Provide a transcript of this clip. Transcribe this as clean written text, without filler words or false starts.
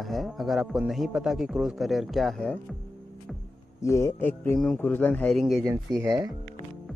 है। अगर आपको नहीं पता कि क्रूज़ करियर क्या है, ये एक premium cruise line hiring agency है।